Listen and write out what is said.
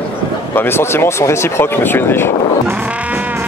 Bah, mes sentiments sont réciproques, monsieur Henrich.